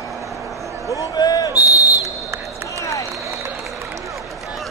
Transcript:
Move in!